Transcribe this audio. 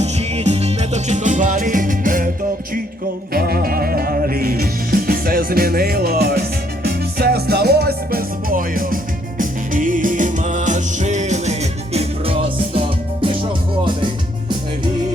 Топчіть, не топчіть конвалі, не топчіть конвалі. Все змінилось, все здалось без бою. І машини, і просто пішоходи.